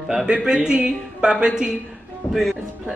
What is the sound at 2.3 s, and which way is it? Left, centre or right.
Music, centre.